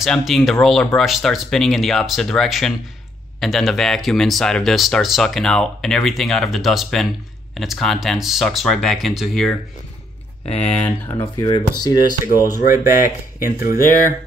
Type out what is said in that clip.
It's emptying, the roller brush starts spinning in the opposite direction, and then the vacuum inside of this starts sucking out, and everything out of the dustbin and its contents sucks right back into here. And I don't know if you're able to see this, it goes right back in through there.